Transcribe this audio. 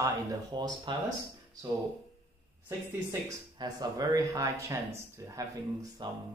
In the horse palace, so 66 has a very high chance to having some.